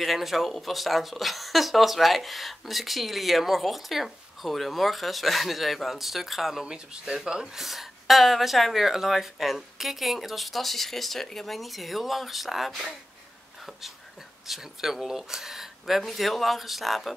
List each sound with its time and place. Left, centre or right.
0.0 s speech: centre
6.6 s speech: centre